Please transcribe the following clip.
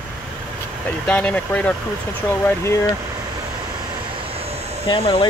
Got your dynamic radar cruise control right here. Camera and